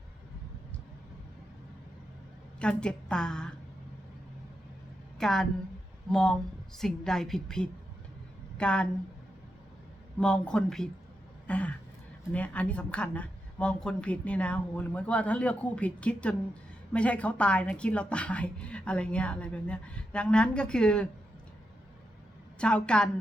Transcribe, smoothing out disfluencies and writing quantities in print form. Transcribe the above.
การเจ็บตา การมองสิ่งใดผิดๆ การ มองคนผิด อันนี้สำคัญนะ มองคนผิดนี่นะโหหรือเหมือนกับว่าถ้าเลือกคู่ผิดคิดจนไม่ใช่เขาตายนะคิดเราตาย อะไรเงี้ยอะไรแบบเนี้ย ดังนั้นก็คือ ชาวกัน